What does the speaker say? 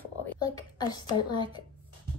Like, I just don't like.